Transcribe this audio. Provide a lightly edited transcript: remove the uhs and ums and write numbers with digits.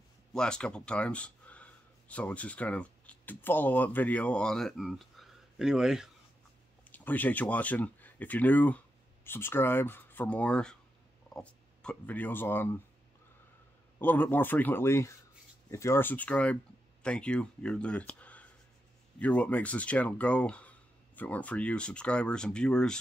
last couple times. So it's just kind of follow-up video on it. And anyway, appreciate you watching. If you're new, subscribe for more. I'll put videos on a little bit more frequently. If you are subscribed, thank you. You're what makes this channel go. If it weren't for you subscribers and viewers,